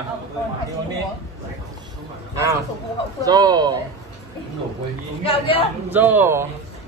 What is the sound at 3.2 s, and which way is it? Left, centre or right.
Speech, centre.